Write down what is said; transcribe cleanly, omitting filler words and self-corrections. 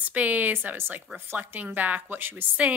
space. I was like reflecting back what she was saying.